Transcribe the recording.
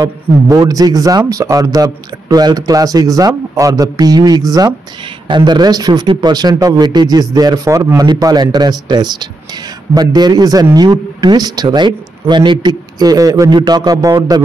Boards exams or the 12th class exam or the PU exam, and the rest 50% of weightage is there for Manipal entrance test. But there is a new twist, right? When you talk about the